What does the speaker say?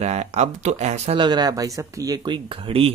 रहा है। अब तो ऐसा लग रहा है भाई साहब कि ये कोई घड़ी।